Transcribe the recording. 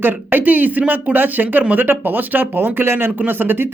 అయితే ఈ సినిమా కూడా శంకర్ మొదట పవర్ స్టార్ పవన్ కళ్యాణ్ అనుకున్న సంగతి.